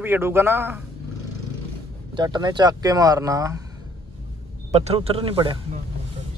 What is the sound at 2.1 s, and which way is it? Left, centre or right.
Speech, centre.